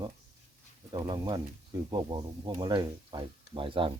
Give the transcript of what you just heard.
เนาะ เขาเจ้าลังมันซื้อพวกบอกพวกมาไล่ไปบ่ายสร้าง